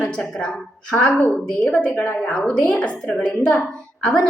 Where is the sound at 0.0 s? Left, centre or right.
Centre.